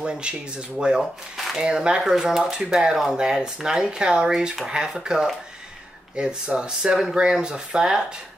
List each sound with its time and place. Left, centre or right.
0.0 s speech: centre